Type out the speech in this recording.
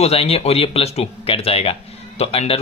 हो जाएंगे और ये +2 कट जाएगा, तो अंडर।